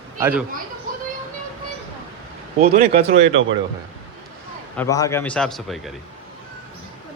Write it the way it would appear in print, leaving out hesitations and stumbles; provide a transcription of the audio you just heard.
આજુ પોતું નહીં, કચરો એટલો પડ્યો છે અને બહાર કે અમે સાફ સફાઈ કરી.